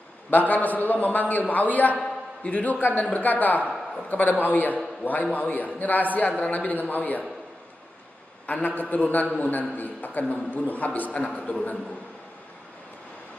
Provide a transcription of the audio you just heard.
Bahkan Rasulullah memanggil Muawiyah, didudukkan dan berkata kepada Muawiyah, wahai Muawiyah, ini rahasia antara Nabi dengan Muawiyah. Anak keturunanmu nanti akan membunuh habis anak keturunanku.